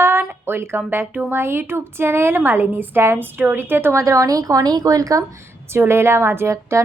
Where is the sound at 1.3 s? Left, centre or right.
Right.